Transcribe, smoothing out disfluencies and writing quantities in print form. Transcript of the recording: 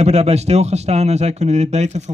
Hebben daarbij stilgestaan en zij kunnen dit beter.